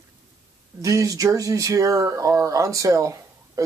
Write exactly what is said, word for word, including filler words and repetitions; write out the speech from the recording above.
These jerseys here are on sale.